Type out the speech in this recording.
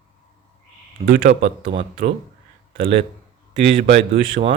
দুইটা উপাত্ত মাত্র, তাহলে 30/2 সমান।